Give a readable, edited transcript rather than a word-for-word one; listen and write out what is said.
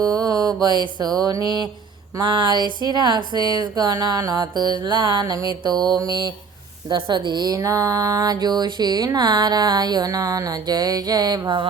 बैसोनी मारिसी राक्षस गणन तुझला नमितो मी. दस दिन जोशी नारायण जय जय भवा.